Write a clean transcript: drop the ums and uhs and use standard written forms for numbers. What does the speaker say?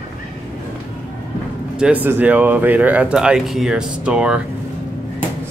This is the elevator at the IKEA store.